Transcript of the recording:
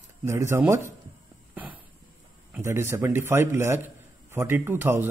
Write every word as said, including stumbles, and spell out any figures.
That is how much? That is seventy-five lakh forty-two thousand.